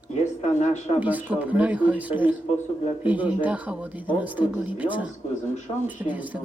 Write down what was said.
Jest ta nasza wasza Biskup obecność w pewien Neuhäusler, sposób dlatego, że więzień Dachau od 11 oprócz lipca związku z mszą świętą.